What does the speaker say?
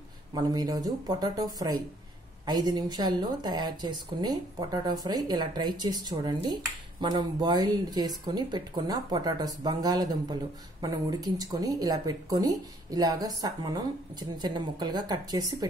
మనం ఈరోజు potato fry 5 నిమిషాల్లో తయారు చేసుకునే పొటాటో ఫ్రై ఇలా ట్రై చేసి చూడండి. మనం బాయిల్ చేసుకుని పెట్టుకున్న పొటాటోస్ బంగాళదుంపలు మనం ఉడికించుకొని ఇలా పెట్టుకొని ఇలాగ మనం చిన్న చిన్న ముక్కలుగా కట్ చేసి.